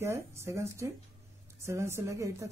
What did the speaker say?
क्या है, second string 7 से लेके 8 तक।